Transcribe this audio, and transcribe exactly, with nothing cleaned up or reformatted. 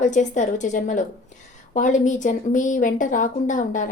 చేస్తారు వచ్చే జన్మలో. వాళ్ళు మీ జన్ మీ వెంట రాకుండా ఉండాలి.